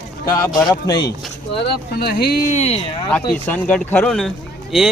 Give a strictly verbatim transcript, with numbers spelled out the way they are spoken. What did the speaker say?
કે આ બરફ નહીં. બરફ નહીં. આ કિશનગઢ ખરું ને એ.